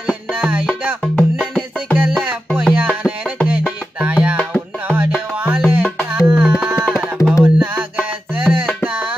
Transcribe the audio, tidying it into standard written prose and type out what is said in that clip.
என்ன இடம் உன்னை நேசிக்கல பொய்யா நினைச்சடி தாயா, உன்னோடு வாழத்தான் நம்ம ஒன்னாக சேரத்தான்.